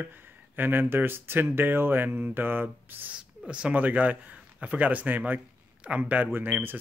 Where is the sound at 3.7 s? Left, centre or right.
Right.